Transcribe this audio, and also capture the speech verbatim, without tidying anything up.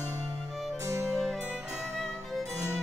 (no speech)